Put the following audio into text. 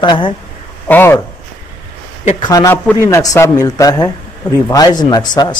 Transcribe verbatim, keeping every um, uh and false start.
है और एक खानापुरी नक्शा मिलता है, रिवाइज नक्शा।